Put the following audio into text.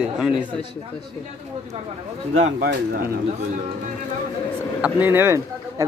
আমি নিয়েছি। যান ভাই যান, আমি চলে যাবো। আপনি নেবেন?